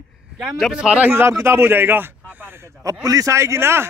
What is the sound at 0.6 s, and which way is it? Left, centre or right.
Speech, centre.